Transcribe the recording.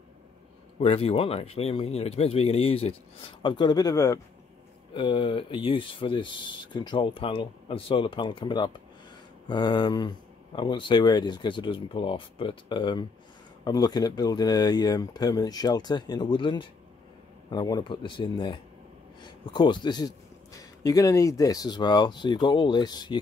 Wherever you want, actually. I mean, you know, it depends where you're going to use it. I've got a bit of a use for this control panel and solar panel coming up. I won't say where it is because it doesn't pull off, but I'm looking at building a permanent shelter in a woodland, and I want to put this in there. Of course, this is, you're going to need this as well. So you've got all this. You